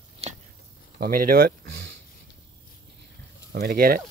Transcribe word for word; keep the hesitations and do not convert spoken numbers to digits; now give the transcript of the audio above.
Want me to do it? Want me to get it?